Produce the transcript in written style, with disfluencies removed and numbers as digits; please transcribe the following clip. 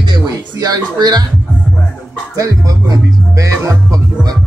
That way. See how you spread out? Tell you, boy, we gonna be some bad motherfuckers, boy.